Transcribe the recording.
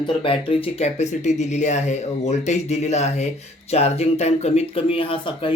नंतर बॅटरीची कॅपॅसिटी दिलेली आहे, व्होल्टेज दिलेला आहे, चार्जिंग टाईम कमीत कमी हा सकाळी.